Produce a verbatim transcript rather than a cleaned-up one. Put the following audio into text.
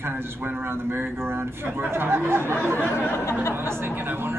Kind of just went around the merry-go-round a few more times. I was thinking, I wonder.